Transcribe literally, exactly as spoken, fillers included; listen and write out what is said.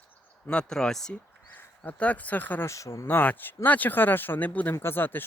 На трасі. А так все хорошо. Наче, наче хорошо, не будемо казати,